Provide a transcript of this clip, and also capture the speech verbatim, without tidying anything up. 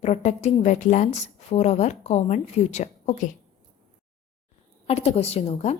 Protecting wetlands for our common future. Okay, അടുത്ത question നോക്കാം.